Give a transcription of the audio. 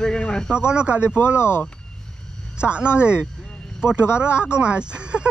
Kok kono gak dibolo. Sakno sih. Padha karo aku, Mas.